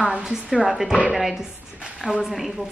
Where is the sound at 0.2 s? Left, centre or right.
Centre.